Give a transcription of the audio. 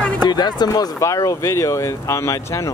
Dude, that's the most viral video on my channel.